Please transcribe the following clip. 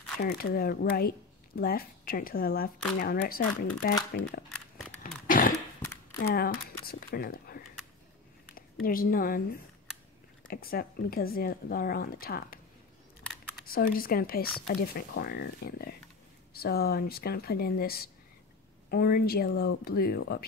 Turn it to the right, left, turn it to the left, bring down right side, bring it back, bring it up. Now, let's look for another corner. There's none, except because they are on the top. So we're just going to paste a different corner in there. So I'm just going to put in this orange, yellow, blue up